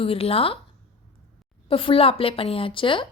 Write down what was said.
தூவிடலாம். இப்போ ஃபுல்லாக அப்ளை பண்ணியாச்சு.